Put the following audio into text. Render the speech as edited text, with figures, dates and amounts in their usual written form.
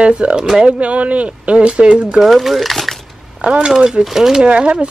Has a magnet on it and it says Gerber. I don't know if it's in here. I haven't